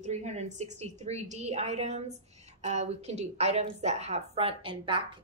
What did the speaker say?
363D items. We can do items that have front and back.